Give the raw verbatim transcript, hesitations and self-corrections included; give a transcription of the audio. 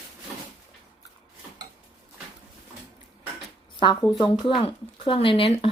สาคูทรงเครื่อง เครื่องเน้นๆ